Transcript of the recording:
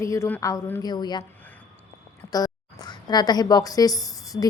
ही room आवरून घेऊया. तर आता हे बॉक्सेस.